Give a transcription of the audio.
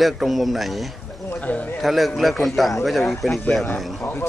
เลือกตรงมุมไหน ถ้าเลือกทุนต่ำก็จะเป็นอีกแบบหนึ่ง